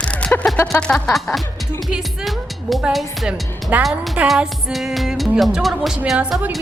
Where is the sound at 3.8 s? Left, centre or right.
Centre.